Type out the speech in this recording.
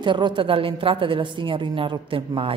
Interrotta dall'entrata della signorina Rottenmeier.